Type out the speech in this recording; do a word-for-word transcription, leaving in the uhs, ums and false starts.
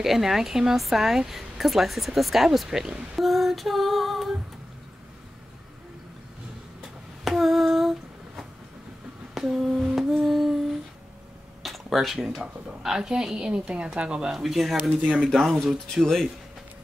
And now I came outside because Lexi said the sky was pretty. We're actually getting Taco Bell. I can't eat anything at Taco Bell. We can't have anything at McDonald's. It's too late.